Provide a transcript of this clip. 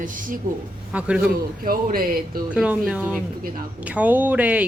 쉬고 아, 그래 그럼 또 겨울에 또 잎이 좀 예쁘게 나고. 겨울에.